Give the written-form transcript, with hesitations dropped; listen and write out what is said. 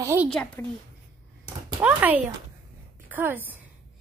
I hate Jeopardy. Why? Because.